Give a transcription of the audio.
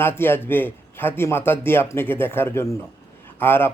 নাতি আসবে ছাতি মাথার দিয়ে আপনাকে দেখার জন্য। আর।